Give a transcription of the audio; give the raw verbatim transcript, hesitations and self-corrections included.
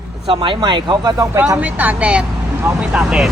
สมัยใหม่เขาก็ต้องไปทำ เขาไม่ตากแดด เขาไม่ตากแดด